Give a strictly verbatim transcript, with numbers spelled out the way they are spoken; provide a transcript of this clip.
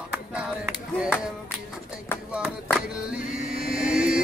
About it. Yeah, I really think you ought to take a lead.